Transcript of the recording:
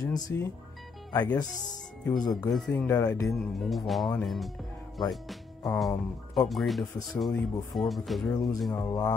Emergency. I guess it was a good thing that I didn't move on and like upgrade the facility before, because we're losing a lot.